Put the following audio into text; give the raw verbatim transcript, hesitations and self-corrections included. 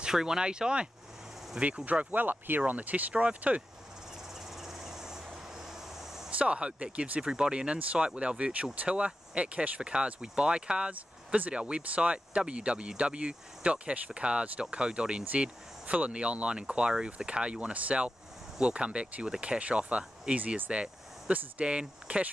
three one eight i. The vehicle drove well up here on the test drive too. So I hope that gives everybody an insight with our virtual tour. At Cash for Cars, we buy cars. Visit our website, w w w dot cash for cars dot co dot n z. Fill in the online inquiry of the car you want to sell. We'll come back to you with a cash offer. Easy as that. This is Dan, Cash.